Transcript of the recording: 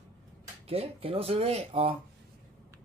¿Qué? ¿Que no se ve? Ah.